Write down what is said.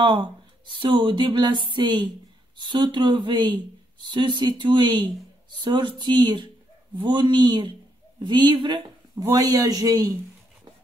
Se déplacer, se trouver, se situer, sortir, venir, vivre, voyager.